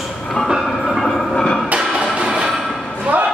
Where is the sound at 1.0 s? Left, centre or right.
Centre.